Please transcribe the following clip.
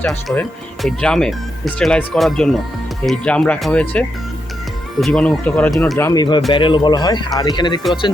চাষ করেন, এই ড্রামে স্টেরিলাইজ করার জন্য এই ড্রাম রাখা হয়েছে। তো জীবাণুমুক্ত করার জন্য ড্রাম, এইভাবে ব্যারেলও বলা হয়। আর এখানে দেখতে পাচ্ছেন।